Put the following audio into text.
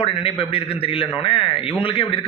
நினைப்பு எப்படி இருக்குன்னு தெரியலன்னொன்னே இவங்களுக்கே எப்படி இருக்கு.